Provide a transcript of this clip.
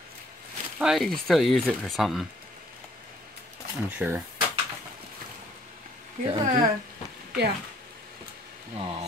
Oh, you can still use it for something. I'm sure. Here's a... Yeah. Oh.